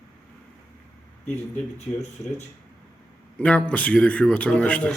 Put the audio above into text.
Birinde bitiyor süreç. Ne yapması gerekiyor vatandaşlar?